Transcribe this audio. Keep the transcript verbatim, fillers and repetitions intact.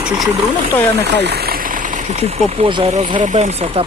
Чуть-чуть другу. Ну, то я нехай чуть-чуть попозже розгребемося та.